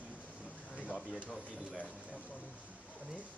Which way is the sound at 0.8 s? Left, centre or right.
Left.